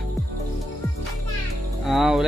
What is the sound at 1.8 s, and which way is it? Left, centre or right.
Music, centre.